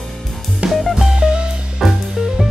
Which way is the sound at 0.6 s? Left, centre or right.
Right.